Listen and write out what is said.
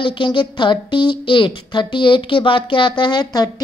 लिखेंगे 38। 38 के बाद क्या आता है?